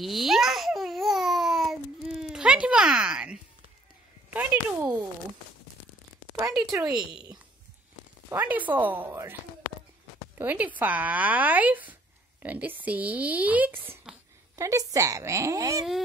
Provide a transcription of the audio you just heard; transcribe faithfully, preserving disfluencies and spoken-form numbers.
Twenty-one, twenty-two, twenty-three, twenty-four, twenty-five, twenty-six, twenty-seven.